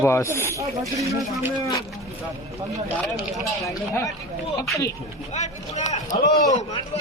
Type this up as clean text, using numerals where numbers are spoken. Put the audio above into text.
કપાસ.